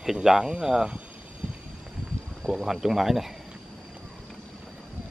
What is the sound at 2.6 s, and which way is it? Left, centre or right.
Speech, centre.